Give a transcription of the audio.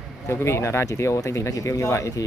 Thưa quý vị, là ra chỉ tiêu, Thanh Tình ra chỉ tiêu như vậy thì.